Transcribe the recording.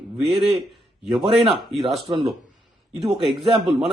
వేరే ఎవరైనా ఈ రాష్ట్రంలో ఇది ఒక ఎగ్జాంపుల్.